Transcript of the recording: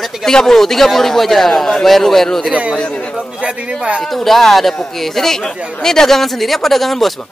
30 ribu aja. Bayar dulu 30 ribu. Belum disetting nih, Pak. Itu udah ada pukis. Jadi ini dagangan sendiri apa dagangan bos, Bang?